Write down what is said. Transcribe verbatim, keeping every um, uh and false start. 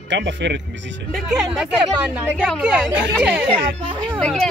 Kamba favorite musician. Ndeke, ndeke bana, ndeke, ndeke. Ndeke.